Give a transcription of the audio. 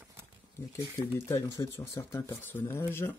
Il y a quelques détails en fait sur certains personnages.